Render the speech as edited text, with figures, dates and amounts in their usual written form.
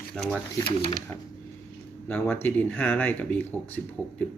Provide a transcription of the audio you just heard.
รังวัดที่ดินนะครับ รังวัดที่ดิน 5 ไร่กับอีก